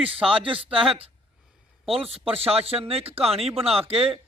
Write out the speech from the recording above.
سازش تحت پولیس پرشاسن نے اک کہانی بنا کے۔